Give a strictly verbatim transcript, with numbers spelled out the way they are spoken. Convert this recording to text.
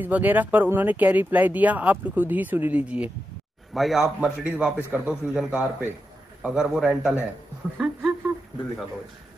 वगैरह पर उन्होंने क्या रिप्लाई दिया, आप खुद ही सुन लीजिए। भाई आप मर्सिडीज वापस कर दो फ्यूजन कार पे अगर वो रेंटल है। बिल दिखा दो।